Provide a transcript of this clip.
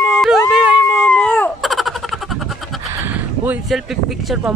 Ruby, may momo. Uy, selfie picture pa.